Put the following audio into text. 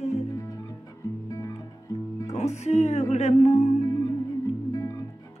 Quand sur le monde